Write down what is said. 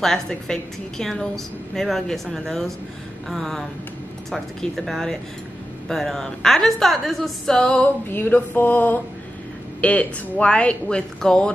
Plastic fake tea candles. Maybe I'll get some of those. Talk to Keith about it. But I just thought this was so beautiful. It's white with gold.